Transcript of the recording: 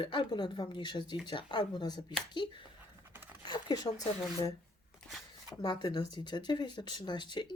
Albo na dwa mniejsze zdjęcia, albo na zapiski. A w kieszonce mamy maty na zdjęcia 9 na 13 i